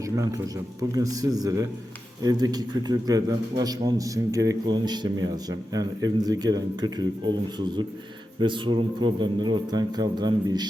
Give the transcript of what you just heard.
Ercüment Hoca. Bugün sizlere evdeki kötülüklerden ulaşmanız için gerekli olan işlemi yazacağım. Yani evinize gelen kötülük, olumsuzluk ve sorun problemleri ortadan kaldıran bir işlem.